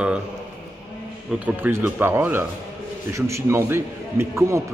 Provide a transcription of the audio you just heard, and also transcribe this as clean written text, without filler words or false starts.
Votre prise de parole et je me suis demandé, mais comment